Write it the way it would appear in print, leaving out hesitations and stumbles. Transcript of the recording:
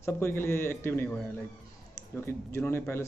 सबको के लिए एक्टिव नहीं हुआ है, लाइक जो कि जिन्होंने पहले।